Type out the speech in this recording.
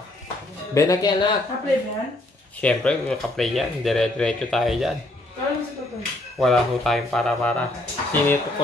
Benaki anak. Ka-play ba yan? Siyempre, ka-play yan. Dire-diretso tayo dyan. Kala mo si Totoy. Wala ho tayong para-para. Sinito ko.